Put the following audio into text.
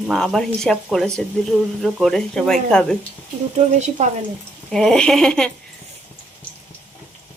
মা আবার হিসাব করেছে, দুটো দুটো করে সবাই খাবে। দুটো বেশি পাবে না। হ্যাঁ।